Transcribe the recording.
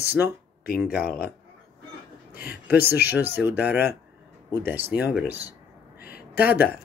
Desno, pingala, PSŠ se udara u desni obraz. Tada.